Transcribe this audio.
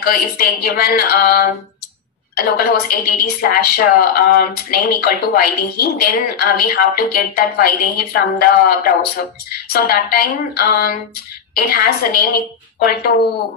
If they given localhost 880 slash name equal to Vaidehi, then we have to get that Vaidehi from the browser. So that time it has a name equal to